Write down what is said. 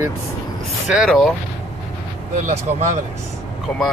It's Cerro de las Comadres.